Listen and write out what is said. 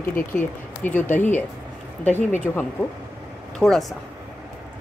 कि देखिए ये जो दही है, दही में जो हमको थोड़ा सा।